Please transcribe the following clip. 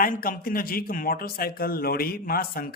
Company નજીક motorcycle લોરીમાં.